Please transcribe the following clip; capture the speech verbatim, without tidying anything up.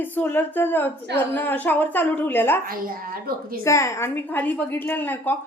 सोलरचा वरनं शॉवर चालू ठेवलेला. आया, डोकं भिजलं. काय, आणि मी खाली बघितलेलं नाही कॉक.